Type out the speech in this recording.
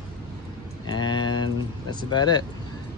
And that's about it.